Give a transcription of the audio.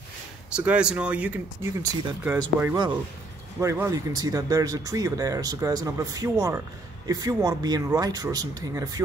So guys, you know, you can see that, guys, very well. Very well, you can see that there is a tree over there. So guys, you know, but if you want to be a writer or something, and if you